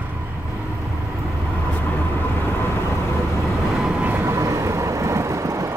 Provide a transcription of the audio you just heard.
(no speech)